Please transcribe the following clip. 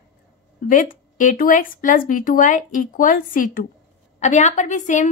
With a2x plus b2y equal c2। अब यहाँ पर भी सेम।